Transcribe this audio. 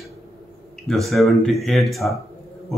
जो 78 था।